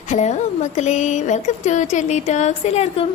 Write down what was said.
Hello மக்களே, welcome to Telly Talks. எல்லாருக்கும்.